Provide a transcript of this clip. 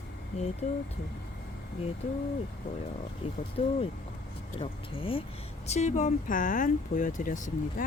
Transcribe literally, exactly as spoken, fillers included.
얘도 두 개, 얘도 있고요. 이것도 있고, 이렇게 칠 번 판 보여드렸습니다.